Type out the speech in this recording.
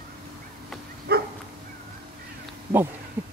Wow.